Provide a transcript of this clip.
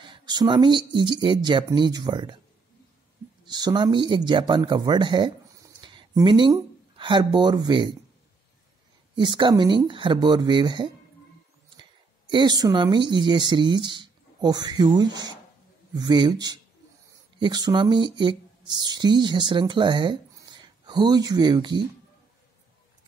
Tsunami is a Japanese word. Tsunami एक Japan का word है। Meaning harbour wave, इसका meaning harbour wave है। A tsunami is a series of huge waves. एक tsunami एक series है, श्रृंखला है ह्यूज वेव की।